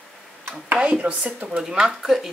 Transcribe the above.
Ok, rossetto quello di MAC, il